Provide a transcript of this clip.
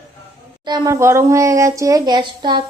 এটা আমার গরম হয়ে গেছে, গ্যাসটা।